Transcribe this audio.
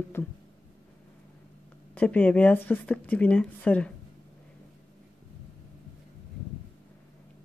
Tepeye beyaz fıstık, dibine sarı.